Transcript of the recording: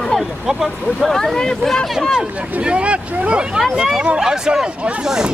Kapat. Anneyi bırakın. Tamam aşağıya. Aşağıya.